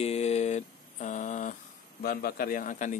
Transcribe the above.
Bahan bakar yang akan.